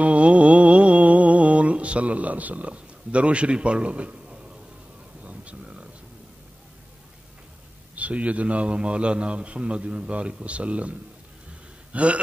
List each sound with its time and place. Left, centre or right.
0.0 s a sound: right
7.9 s a man's voice: right
11.9 s gasp: right